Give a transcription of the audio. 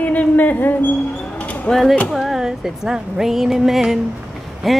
Raining men. Well, it was. It's not raining men.